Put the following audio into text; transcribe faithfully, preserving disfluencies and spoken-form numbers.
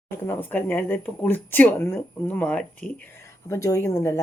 എല്ലാവർക്കും നമസ്കാരം. ഞാനിതിപ്പോൾ കുളിച്ച് വന്ന് ഒന്ന് മാറ്റി. അപ്പം ചോദിക്കുന്നുണ്ടല്ലോ.